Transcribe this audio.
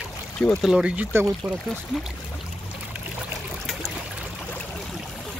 Llévate la orillita, güey, por acá, ¿no?